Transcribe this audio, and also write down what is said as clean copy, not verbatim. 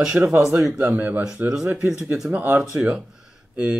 Aşırı fazla yüklenmeye başlıyoruz ve pil tüketimi artıyor.